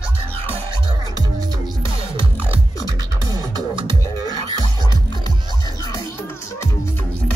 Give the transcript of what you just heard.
(no speech)